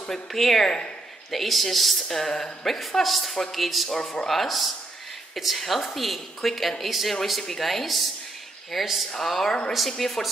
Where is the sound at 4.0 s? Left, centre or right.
Centre.